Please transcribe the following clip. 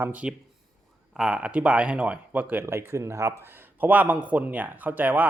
ำคลิป อธิบายให้หน่อยว่าเกิดอะไรขึ้นนะครับ เพราะว่าบางคนเนี่ยเข้าใจว่า